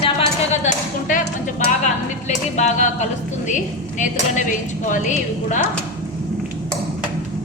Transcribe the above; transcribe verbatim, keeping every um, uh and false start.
చాపాచగా దంచుకుంటే కొంచెం బాగా అన్నిట్లోకి బాగా కలుస్తుంది. నేతిలోనే వేయించుకోవాలి ఇవి కూడా.